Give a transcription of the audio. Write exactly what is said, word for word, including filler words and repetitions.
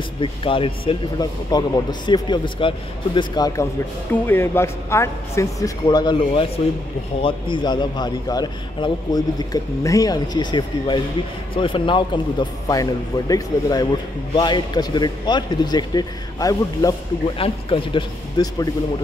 Big car itself. If you talk about the safety of this car, so this car comes with two airbags, and since this Skoda का लोहा है, so ये बहुत ही ज़्यादा भारी car है and आपको कोई भी दिक्कत नहीं आनी चाहिए सेफ्टी वाइज भी। So if I now come to the final verdicts, whether I would buy it, consider it or reject it, I would love to go and consider this particular motor.